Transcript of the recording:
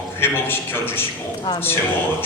회복시켜 주시고 세워.